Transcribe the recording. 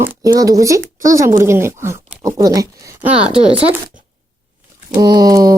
얘가 누구지? 저도 잘 모르겠네요. 아, 거꾸로네. 하나, 둘, 셋.